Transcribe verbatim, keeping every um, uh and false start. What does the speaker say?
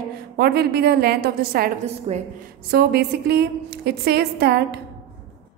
What will be the length of the side of the square? So basically it says that.